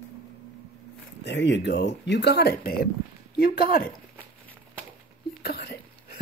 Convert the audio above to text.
There you go. You got it, babe. You got it. You got it.